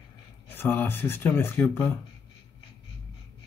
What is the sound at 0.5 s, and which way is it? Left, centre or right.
Speech, centre.